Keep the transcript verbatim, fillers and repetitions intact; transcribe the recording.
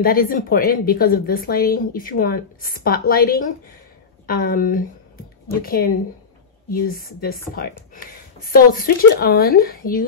That is important because of this lighting. If you want spotlighting, um, you can use this part. So to switch it on, you